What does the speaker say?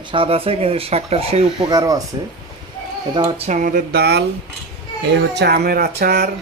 স্বাদ আছে, কিন্তু শাকটার সেই উপকারও আছে। এটা হচ্ছে আমাদের ডাল, এই হচ্ছে আমের আচার।